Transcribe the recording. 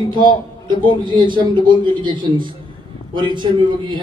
Thoh, da bun ki jingyachem, da bun ki allegations wa da chem iwa ki.